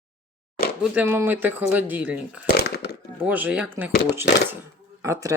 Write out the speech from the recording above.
Будемо мити холодильник. Боже, як не хочеться. А треба.